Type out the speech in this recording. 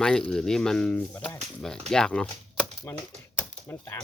ไม้อย่างอื่นนี่มัน บ่ได้ แบบยากเนาะ มันต๋าม